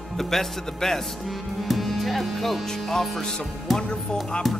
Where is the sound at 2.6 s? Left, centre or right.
Centre.